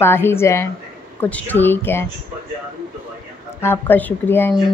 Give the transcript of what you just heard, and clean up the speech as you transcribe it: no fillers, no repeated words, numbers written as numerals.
अपाहिज है, कुछ ठीक है। आपका शुक्रिया।